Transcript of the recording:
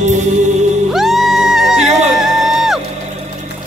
Xin cảm ơn.